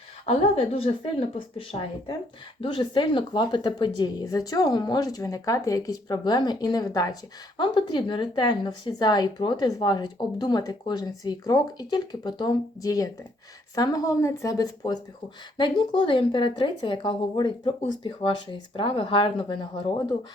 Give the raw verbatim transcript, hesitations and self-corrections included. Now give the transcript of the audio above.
Але ви дуже сильно поспішаєте, дуже сильно квапите події, за чого можуть виникати якісь проблеми і невдачі. Вам потрібно ретельно всі за і проти зважити, обдумати кожен свій крок і тільки потім діяти. Саме головне — це без поспіху. На дні колоди імператриця, яка говорить про успіх вашої справи, гарну винагороду.